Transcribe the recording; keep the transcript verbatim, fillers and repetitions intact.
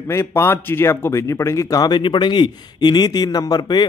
में पांच चीजें आपको भेजनी पड़ेंगी। कहां भेजनी पड़ेंगी? इन्हीं तीन नंबर पे।